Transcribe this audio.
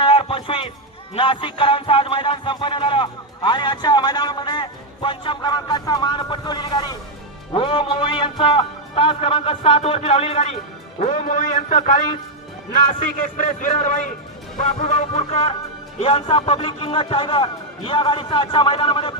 2025 नाशिककरांचं आज मैदान संपन्न झालं आणि आजच्या मैदानामध्ये पंचम क्रमांकाचा मान पटकवलेली गाडी ओम ओवी यांचं तास क्रमांक 7 वरती लावलेली गाडी ओम ओवी यांचं काळी नाशिक एक्सप्रेस विरारबाई बापूभाऊ पुरकर यांचा public king tiger या गाडीचा आजच्या मैदानामध्ये.